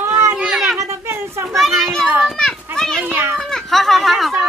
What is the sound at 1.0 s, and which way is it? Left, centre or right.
Children playing, right.